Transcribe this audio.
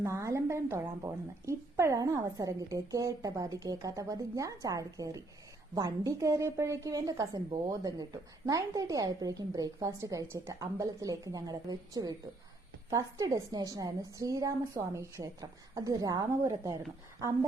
നാലമ്പലം തൊഴാൻ പോകണമെന്ന്. ഇപ്പോഴാണ് അവസരം കിട്ടിയത്. കേട്ട പാതി കേൾക്കാത്ത പാതി ഞാൻ ചാടി കയറി. വണ്ടി കയറിയപ്പോഴേക്കും എന്റെ കസിൻ ബോധം കിട്ടു. 9:30 ആയപ്പോഴേക്കും ബ്രേക്ക്ഫാസ്റ്റ് കഴിച്ചിട്ട് അമ്പലത്തിലേക്ക് ഞങ്ങളെ വെച്ചു വിട്ടു. ഫസ്റ്റ് ഡെസ്റ്റിനേഷൻ ആയിരുന്നു ശ്രീരാമസ്വാമി ക്ഷേത്രം. അത് രാമപുരത്തായിരുന്നു.